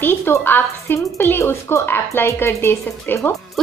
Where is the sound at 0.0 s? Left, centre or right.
Left.